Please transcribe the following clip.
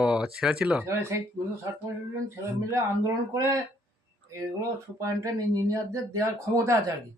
ছেলে ছিল। ছেলে সেই 260-65 জন ছেলে মিলে আন্দোলন করে এগুলো সুপারিনটেন্ডেন্ট ইঞ্জিনিয়ারদের দেওয়ার ক্ষমতা আছে আর কি।